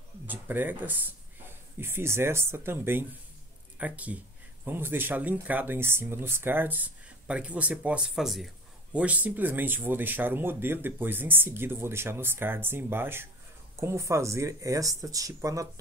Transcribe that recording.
De pregas e fiz esta também aqui. Vamos deixar linkado aí em cima nos cards para que você possa fazer. Hoje simplesmente vou deixar o modelo, depois em seguida vou deixar nos cards embaixo como fazer esta tipo anatômica.